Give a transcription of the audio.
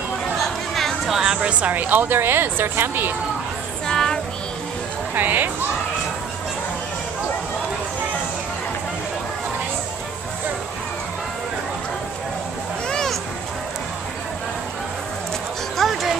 Tell Amber sorry. Oh, there is. There can be. Sorry. Okay.